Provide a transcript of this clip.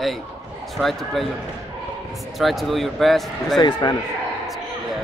Hey, try to do your best. You say in Spanish. Yeah.